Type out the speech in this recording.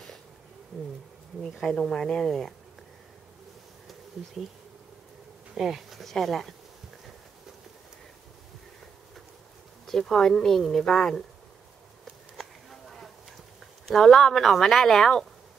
มีใครลงมาแน่เลยอ่ะ ดูสิ เอ๊ะใช่แหละ เจ๊พลอยนั่นเองอยู่ในบ้าน เราล่อมันออกมาได้แล้ว